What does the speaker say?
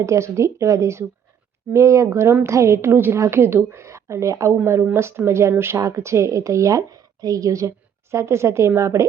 ત્યાં સુધી રહેવા દઈશું. મેં અહીંયા ગરમ થાય એટલું જ રાખ્યું હતું અને આવું મારું મસ્ત મજાનું શાક છે એ તૈયાર થઈ ગયું છે. સાથે સાથે એમાં આપણે.